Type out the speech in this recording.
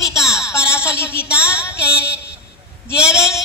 Para solicitar que lleven.